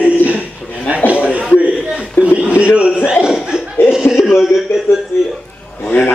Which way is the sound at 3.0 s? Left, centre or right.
Centre.